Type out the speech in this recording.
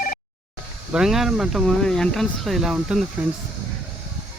బృంగారం మఠం ఎంట్రన్స్లో ఇలా ఉంటుంది ఫ్రెండ్స్.